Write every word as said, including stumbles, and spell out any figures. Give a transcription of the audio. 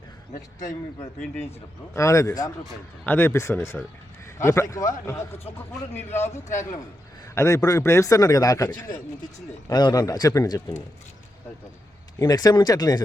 Next time paint వేయించినప్పుడు అదే అదే damp proof వేయించండి. అదే వేపిస్తాను ఈసారి. కాస్ట్ ఎక్కువ, నీకు ఒక్క చుక్క కూడా నీళ్ళు రాదు, క్రాక్ లేదు. అదే ఇప్పుడు ఇప్పుడు వేపిస్తున్నాడు కదా ఆఖరి. తెచ్చిందే, నేను తెచ్చిందే. అదే అవునంట, చెప్పింది చెప్పింది. రైట్. ఈ నెక్స్ట్ టైం నుంచి అట్లనే.